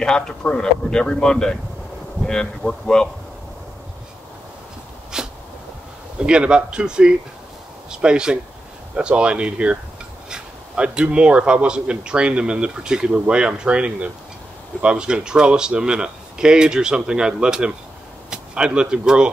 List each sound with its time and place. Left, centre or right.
0.0 s speech: centre
5.1 s sneeze: centre
6.1 s speech: centre